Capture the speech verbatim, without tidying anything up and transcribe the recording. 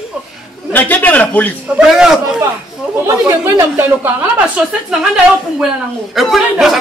Nakebenga la police. Omoni ke Brenda moto alokaka nga na bachaussette na nga nde ayo opumbwela Nango. Et puis.